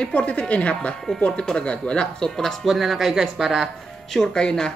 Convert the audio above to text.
May 43 and a half ba? O 44 agad? Wala. So plus 1 na lang kayo guys para sure kayo na.